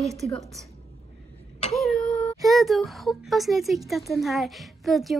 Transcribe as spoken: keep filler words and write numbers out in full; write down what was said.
Jättegott. Hej då! Hej då! Hoppas ni tyckte att den här videon.